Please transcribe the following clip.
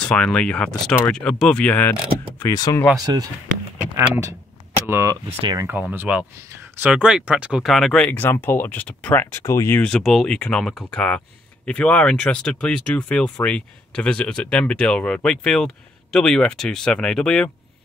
Finally, you have the storage above your head for your sunglasses and below the steering column as well. So a great practical car and a great example of just a practical, usable, economical car. If you are interested, please do feel free to visit us at Denby Dale Road, Wakefield, WF2 7AW.